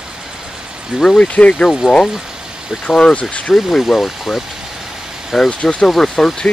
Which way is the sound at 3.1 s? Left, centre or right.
Left.